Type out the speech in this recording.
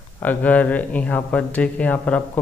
अगर यहाँ पर देखिए, यहाँ पर आपको।